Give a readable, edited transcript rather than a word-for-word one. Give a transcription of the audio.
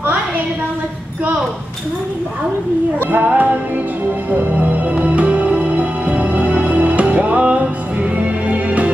On, Annabelle, let's go. I gotta get you out of here. I need your love. Godspeed.